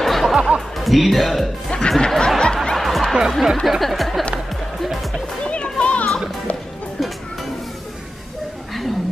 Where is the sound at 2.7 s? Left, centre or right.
Centre.